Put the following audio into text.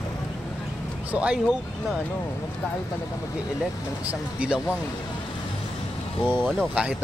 So I hope na ano, wag tayo talaga mag-elect ng isang dilawang o ano, kahit.